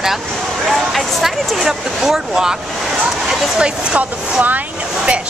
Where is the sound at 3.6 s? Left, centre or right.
Centre.